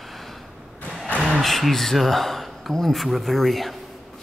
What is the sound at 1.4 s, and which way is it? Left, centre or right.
Speech, centre.